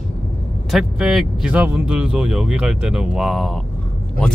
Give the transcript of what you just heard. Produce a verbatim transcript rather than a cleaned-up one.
택배 기사분들도 여기 갈 때는 와.